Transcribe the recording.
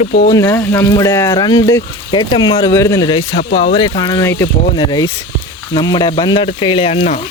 പോകുന്ന നമ്മുടെ രണ്ട് ഏട്ടന്മാർ വരുന്നുണ്ട് ഗൈസ്. അപ്പോൾ അവരെ കാണാനായിട്ട് പോകുന്ന ഗൈസ്, നമ്മുടെ ബന്തടുക്കയിലെ അണ്ണ.